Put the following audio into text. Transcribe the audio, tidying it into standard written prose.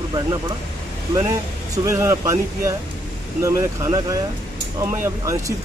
बैठना पड़ा। मैंने सुबह से न पानी पिया है, न मैंने खाना खाया और मैं अभी अनिश्चित।